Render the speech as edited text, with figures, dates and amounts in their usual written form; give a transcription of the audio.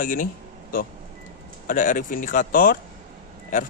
Kayak gini tuh. Ada RF indikator, RF.